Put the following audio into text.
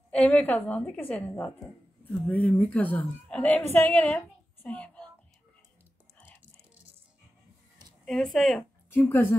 Emir kazandı ki senin zaten. Tabii Emir kazandı. Hadi Emir sen gene yap. Sen yap. Emir sen yap. Kim kazandı?